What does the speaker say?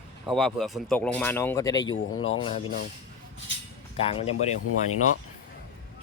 เพราะว่าเผื่อฝนตกลงมาน้องก็จะได้อยู่ของน้องนะครับพี่น้อง กลางมันยังไม่ได้หัวอย่างเนาะ